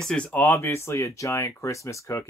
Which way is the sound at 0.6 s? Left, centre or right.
Left.